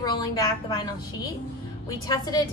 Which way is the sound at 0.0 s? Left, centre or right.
Centre.